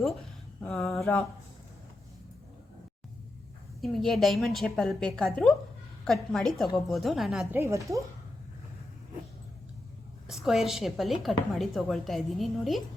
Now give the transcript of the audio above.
ನಿಮಗೆ ಡೈಮಂಡ್ ಶೇಪಲ್ಲಿ ಬೇಕಾದರೂ ಕಟ್ ಮಾಡಿ ತೊಗೋಬೋದು. ನಾನಾದರೆ ಇವತ್ತು ಸ್ಕ್ವೇರ್ ಶೇಪಲ್ಲಿ ಕಟ್ ಮಾಡಿ ತೊಗೊಳ್ತಾ ಇದ್ದೀನಿ ನೋಡಿ.